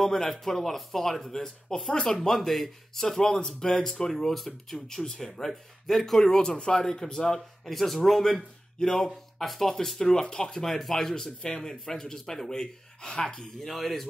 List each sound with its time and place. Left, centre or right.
0.0 s speech: centre
2.1 s speech: centre
6.2 s speech: centre
13.7 s speech: centre